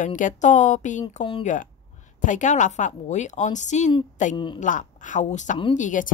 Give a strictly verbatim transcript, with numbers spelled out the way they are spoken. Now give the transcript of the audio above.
嘅多邊公約，提交立法會，按先訂立後審議嘅。